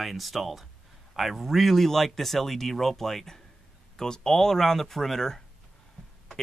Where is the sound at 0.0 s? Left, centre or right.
Centre.